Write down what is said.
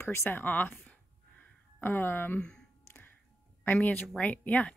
off. I mean, it's right, yeah,